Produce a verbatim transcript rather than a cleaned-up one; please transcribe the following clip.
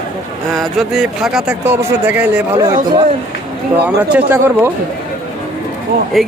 আহ, যদি ফাঁকা থাকতো অবশ্যই দেখাইলে ভালো হতো। তো আমরা চেষ্টা করব এই।